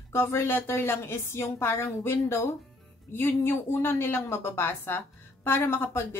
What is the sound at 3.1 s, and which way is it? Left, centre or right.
A woman's voice, left.